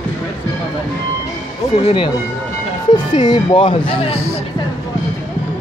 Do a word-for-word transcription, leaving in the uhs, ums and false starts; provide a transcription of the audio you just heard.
Severino. Fifi Borges.